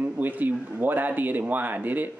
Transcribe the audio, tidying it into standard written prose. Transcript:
With you what I did and why I did it.